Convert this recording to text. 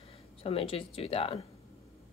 So I'm gonna just do that.